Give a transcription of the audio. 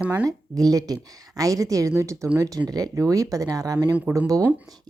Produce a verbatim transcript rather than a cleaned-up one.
ആണ് ഗില്ലറ്റിൻ. ആയിരത്തി എഴുന്നൂറ്റി തൊണ്ണൂറ്റി രണ്ടിലെ ലൂയി പതിനാറാമനും കുടുംബവും.